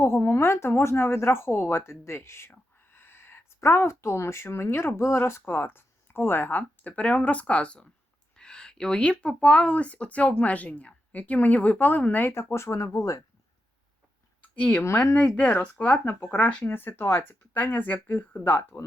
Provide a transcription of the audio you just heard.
Моменту можна відраховувати дещо. Справа в тому, що мені робили розклад колега, тепер я вам розказую. І їй попались оці обмеження, які мені випали, в неї також вони були. І в мене йде розклад на покращення ситуації. Питання, з яких дат воно.